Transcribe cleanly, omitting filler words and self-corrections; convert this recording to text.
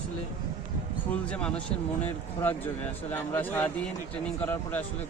আসলে ফুল যে মানুষের মনের খোরাক যোগায়, আসলে আমরা সারাদিন ট্রেনিং করার পরে আসলে।